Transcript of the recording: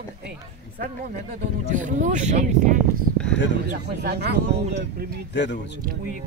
Ej, sad on ne da on uđe u Slušaju danas. Gde da uđe? Gde da uđe? U igru.